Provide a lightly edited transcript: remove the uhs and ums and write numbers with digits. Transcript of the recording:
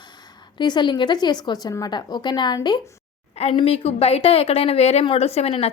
Reselling అయితే చేసుకోవచ్చు అనమాట. ఓకేనా అండి. అండ్ మీకు బయట ఎక్కడైనా వేరే మోడల్స్ ఏమైనా.